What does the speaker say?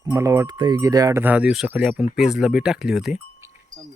मला वाटतं गेल्या 8-10 दिवसाखाली आपण पेजला बी टाकली होती.